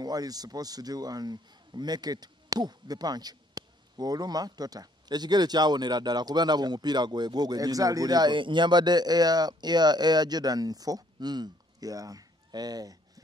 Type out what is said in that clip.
What he's supposed to do and make it poof, the punch. Woluma tota. Ekigere kyawonera ddala kuba ndaba omupiira gwegwo gwennyini. Exactly. Oguliko. Nyambadde Air Jordan 4. Yeah. Eh.